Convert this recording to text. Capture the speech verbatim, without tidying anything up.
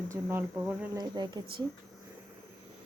জন্য অল্প করে রেখেছি।